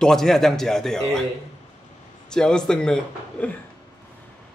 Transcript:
大真正会当食得著啊，食好耍咧。